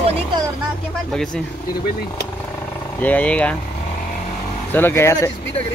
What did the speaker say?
Bonito adornado. ¿Quién falta? Lo que sí. Llega, llega. Solo que ya te...